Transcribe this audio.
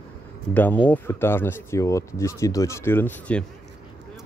Домов этажности от 10 до 14.